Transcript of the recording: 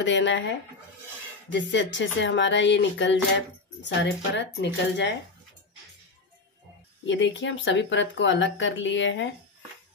देना है, जिससे अच्छे से हमारा ये निकल जाए, सारे परत निकल जाए। ये देखिए, हम सभी परत को अलग कर लिए हैं।